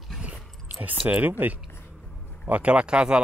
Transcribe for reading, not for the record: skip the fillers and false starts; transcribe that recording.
É sério, velho? Aquela casa lá.